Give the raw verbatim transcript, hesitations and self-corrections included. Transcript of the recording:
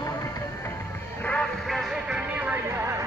Расскажи-ка, милая.